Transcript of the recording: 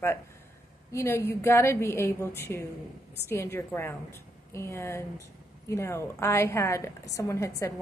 But, you know, you got to be able to stand your ground. And, you know, someone had said